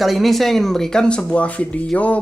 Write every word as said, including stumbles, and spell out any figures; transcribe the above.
Kali ini saya ingin memberikan sebuah video.